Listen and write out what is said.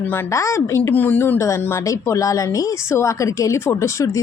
అనమాట. ఇంటి ముందు ఉంటుంది అనమాట ఈ పొలాలని. సో అక్కడికి వెళ్ళి ఫోటోషూట్.